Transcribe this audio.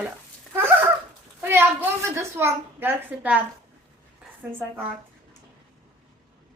Okay, I'm going with this one, Galaxy Tab. Since I got.